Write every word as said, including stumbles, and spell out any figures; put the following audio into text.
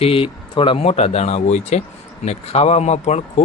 થોડા મોટા દાણા હોય છે અને ખાવામાં પણ ખૂબ.